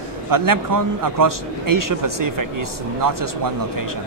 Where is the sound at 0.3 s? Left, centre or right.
Right.